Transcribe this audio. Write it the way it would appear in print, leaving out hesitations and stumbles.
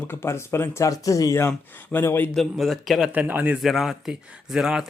നമുക്ക് പരസ്പരം ചർച്ച ചെയ്യാം. വനുഇദ്ദു മുദക്കറത്തൻ അനി സിറാത്ത്. സിറാത്ത്.